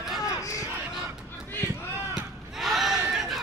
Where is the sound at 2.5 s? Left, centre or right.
Centre.